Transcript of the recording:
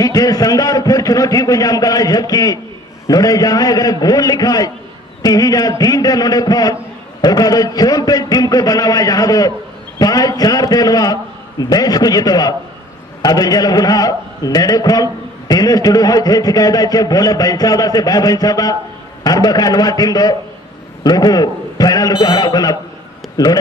मिटे शानदार ऊपर चुनौती को ᱧᱟᱢ कना, जबकि नोडे जहां अगर गोल लिखाय तिहिना दिन रे नोडे खन ओका दो चैंपियन टीम को बनावा, जहां दो 5-4 ते नोआ मैच को जीतवा। आदो ñेल बुन हा नेडे खन दिनेश टुडू होय जे चिकायदा चे बॉल बंचावदा से बाय बंचावदा, और बखा नोआ टीम दो नुकु फाइनल को हराव कना। नोडे।